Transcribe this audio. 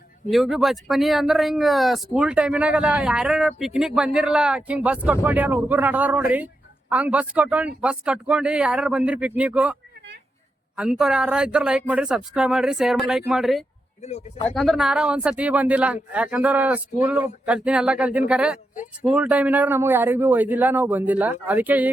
ನೀವು ಬಿ ಬಚ್ಪನಿ ಅಂದ್ರ ಹಿಂಗ ಸ್ಕೂಲ್ ಟೈಮಿನಾಗೆಲ್ಲ ಯಾರ್ಯಾರ ಪಿಕ್ನಿಕ್ ಬಂದಿರಲ್ಲ, ಹಿಂಗ್ ಬಸ್ ಕಟ್ಕೊಂಡು ಯಾರು ಹುಡುಗರು ನಡ್ದಾರ ನೋಡ್ರಿ. ಹಂಗ್ ಬಸ್ ಕಟ್ಕೊಂಡು ಯಾರ್ಯಾರು ಬಂದಿರಿ ಪಿಕ್ನಿಕ್ ಅಂತವ್ರ ಯಾರ ಇದ್ರ ಲೈಕ್ ಮಾಡ್ರಿ, ಸಬ್ಸ್ಕ್ರೈಬ್ ಮಾಡ್ರಿ, ಶೇರ್ ಲೈಕ್ ಮಾಡ್ರಿ. ಯಾಕಂದ್ರ ನಾರ ಒಂದ್ಸತಿ ಬಂದಿಲ್ಲ. ಯಾಕಂದ್ರ ಸ್ಕೂಲ್ ಕಲ್ತೀನಿ, ಎಲ್ಲ ಕಲ್ತೀನಿ ಖರೆ, ಸ್ಕೂಲ್ ಟೈಮಿನಾಗ ನಮಗ್ ಯಾರಿಗ್ ಬಿ ಒಯ್ದಿಲ್ಲ, ನಾವು ಬಂದಿಲ್ಲ. ಅದಕ್ಕೆ ಈಗ.